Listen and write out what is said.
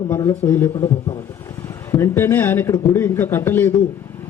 మనలో సోయి లేకుండా పోతా ఉంది. వెంటనే ఆయన ఇక్కడ గుడి ఇంకా కట్టలేదు.